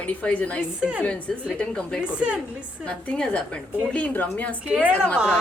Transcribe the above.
25 ಜನ influencers written complaint. Listen, listen. Nothing has happened. Only in Ramya's case. ಕೇಳವಾ.